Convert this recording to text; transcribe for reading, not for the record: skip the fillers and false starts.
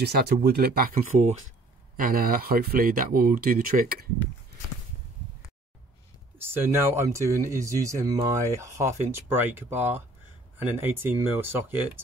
Just have to wiggle it back and forth, and hopefully that will do the trick. So now what I'm doing is using my half-inch breaker bar and an 18mm socket.